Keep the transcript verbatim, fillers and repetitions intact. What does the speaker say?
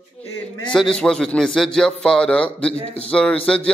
Amen. Say these words with me. Say, dear Father, sorry, say, dear